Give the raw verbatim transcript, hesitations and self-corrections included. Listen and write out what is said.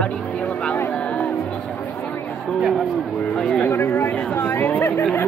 How do you feel about the T V show? So Oh, yeah. Yeah.